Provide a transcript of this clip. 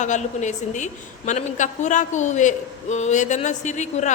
అల్లుకునేసింది. మనం ఇంకా కూరాకు ఏదన్నా సిర్రి కూర.